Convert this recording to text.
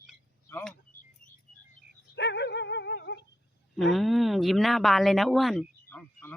เอา ยิ้มหน้าบานเลยนะอ้วน เอาเอา